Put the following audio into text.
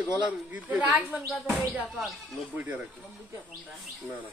গলার গিট রাখবেন কত এইটা কর? 90 টাকা রাখবেন। 90 টাকা কম রাখেন। না না।